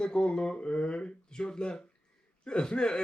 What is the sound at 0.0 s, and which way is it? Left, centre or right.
Speech, left.